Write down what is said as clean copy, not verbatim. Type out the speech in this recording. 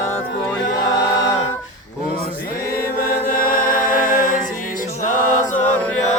Твоя, пусти мене, зійшла зоря.